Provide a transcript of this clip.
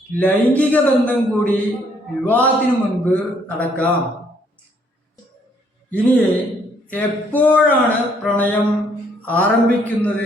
ലൈംഗിക ബന്ധം കൂടി വിവാഹത്തിനു മുൻപ് നടക്കാം. ഇനി എപ്പോഴാണ് പ്രണയം ആരംഭിക്കുന്നത്?